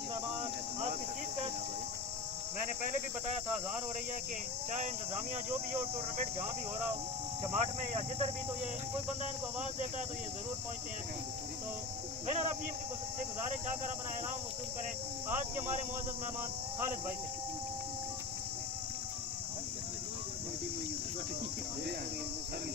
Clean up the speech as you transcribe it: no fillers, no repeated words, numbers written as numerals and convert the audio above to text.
मेहमान आज की चीफ गेस्ट, मैंने पहले भी बताया था, अजान हो रही है कि चाहे इंतजामिया जो भी हो, टूर्नामेंट जहाँ भी हो रहा हो, जमात में या जिधर भी, तो ये कोई बंदा इनको आवाज़ देता है तो ये ज़रूर पहुँचते हैं। तो winner of team से गुजारिश आकर अपना इनाम वसूल करें। आज के हमारे मुअज़्ज़ज़ मेहमान खालिद भाई से।